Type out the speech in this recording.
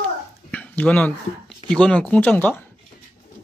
이거는 공짜인가?